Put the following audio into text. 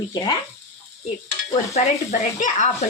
வைக்கிறேன். ஒரு பரட்டு பரட்டி ஆஃப்.